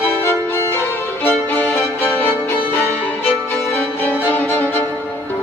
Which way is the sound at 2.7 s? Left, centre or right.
Left.